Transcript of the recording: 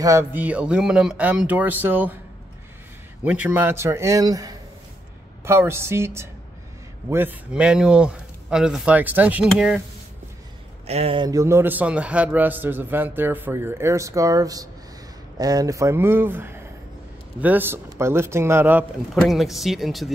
We have the aluminum M doorsill. Winter mats are in. Power seat with manual under the thigh extension here. And you'll notice on the headrest there's a vent there for your air scarves. And if I move this by lifting that up and putting the seat into the